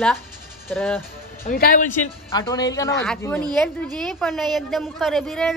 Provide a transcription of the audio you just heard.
तर आम्ही काय बोलशील, आठवण येईल का ना माझी? आठवण येईल तुझी, पण एकदम करबीर.